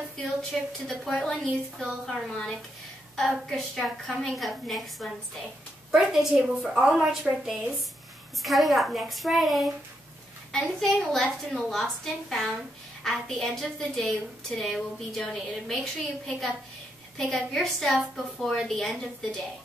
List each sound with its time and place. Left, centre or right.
0.2 s a woman's voice: centre